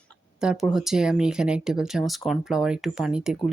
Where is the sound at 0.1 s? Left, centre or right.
Centre.